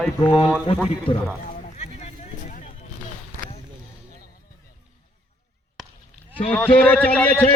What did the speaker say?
বল, অতিরিক্ত রান। জোরে চালিয়েছে।